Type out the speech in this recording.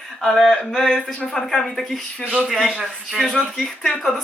Ale my jesteśmy fankami takich świeżutkich, Świeżych z dyni. świeżutkich tylko do